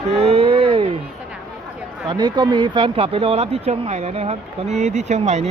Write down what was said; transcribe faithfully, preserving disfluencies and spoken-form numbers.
เค ที่สนามบินเชียงใหม่ ตอนนี้ก็มีแฟนคลับไปรอรับที่เชียงใหม่แล้วนะครับ ตอนนี้ที่เชียงใหม่นี้